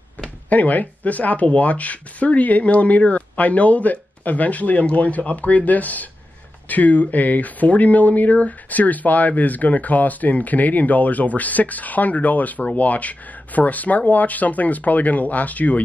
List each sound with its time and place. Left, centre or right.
0.5 s speech: left